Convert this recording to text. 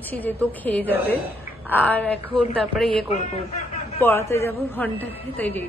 যেহেতু খেয়ে যাবে। আর এখন তারপরে ইয়ে করবো, পড়াতে যাবো ঘন্টাকে, তাই।